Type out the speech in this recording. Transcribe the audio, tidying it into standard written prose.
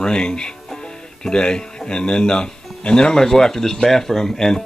Range today, and then I'm going to go after this bathroom and.